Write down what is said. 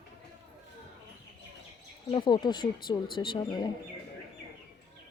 কোনো ফটোশুট চলছে সামনে।